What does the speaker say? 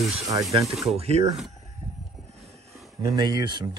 Is identical here. And then they use some